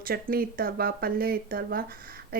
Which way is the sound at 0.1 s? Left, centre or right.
Right.